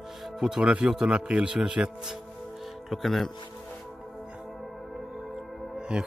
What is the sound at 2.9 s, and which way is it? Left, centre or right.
Speech, centre.